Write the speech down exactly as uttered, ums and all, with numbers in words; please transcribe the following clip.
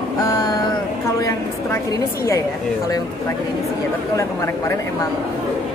Uh, kalau yang terakhir ini sih iya ya. Iya. Kalau yang terakhir ini sih iya. Tapi kalau yang kemarin-kemarin emang.